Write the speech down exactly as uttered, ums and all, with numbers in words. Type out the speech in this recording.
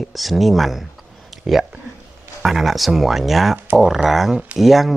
seniman. Ya, anak-anak semuanya, orang yang